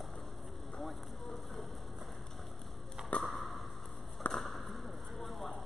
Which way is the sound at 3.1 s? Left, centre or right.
Left.